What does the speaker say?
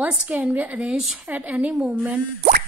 Can be arranged at any moment.